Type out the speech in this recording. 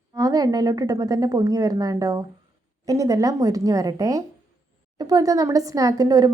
മാവ് എണ്ണയിലോട്ട് ഇടുമ്പോൾ തന്നെ പൊങ്ങി വരുന്നുണ്ടോ? ഇനി ഇതെല്ലാം മൊരിഞ്ഞ് വരട്ടെ. ഇപ്പോഴത്തെ നമ്മുടെ സ്നാക്കിന്റെ ഒരു